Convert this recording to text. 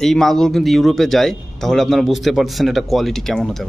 এই মালগুলো কিন্তু ইউরোপে যায়, তাহলে আপনারা বুঝতে পারতেছেন এটা কোয়ালিটি কেমন হতে পারে।